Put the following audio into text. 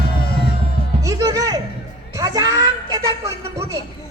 이거를 가장 깨닫고 있는 분이.